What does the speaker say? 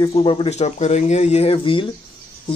Full को disturb करेंगे। ये है व्हील।